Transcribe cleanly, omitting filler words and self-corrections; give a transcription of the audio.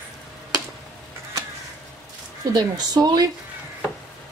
Dodajemo soli.